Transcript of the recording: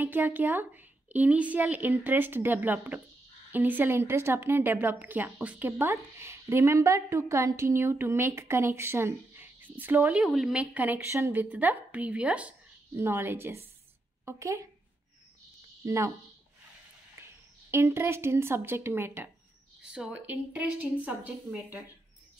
क्या किया? Initial interest developed, initial interest आपने develop किया। उसके बाद remember to continue to make connection, slowly will make connection with the previous knowledges. Okay, now interest in subject matter. So interest in subject matter.